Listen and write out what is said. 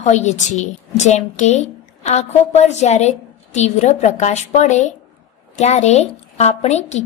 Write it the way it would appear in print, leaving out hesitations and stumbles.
હોઈએ છીએ. જેમ કે આંખો પર જ્યારે તીવ્ર પ્રકાશ પડે ત્યારે આપણી.